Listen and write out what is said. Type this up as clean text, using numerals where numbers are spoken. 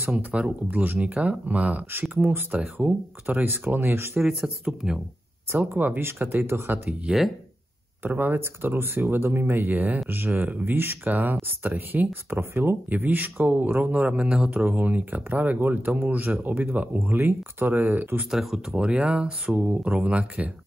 Tvaru obdĺžnika má šikmú strechu, ktorej sklon je 40 stupňov. Celková výška tejto chaty je? Prvá vec, ktorú si uvedomíme, je, že výška strechy z profilu je výškou rovnoramenného trojuholníka. Práve kvôli tomu, že obidva uhly, ktoré tú strechu tvoria, sú rovnaké.